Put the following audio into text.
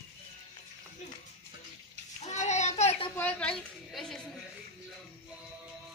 Ana ya kare ta fara.